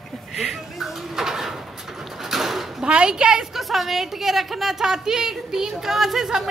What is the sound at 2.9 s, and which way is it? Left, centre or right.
A woman's voice, centre.